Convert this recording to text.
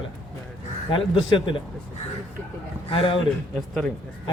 ദൃശ്യത്തില് ആരാ? എസ്തറിൻ.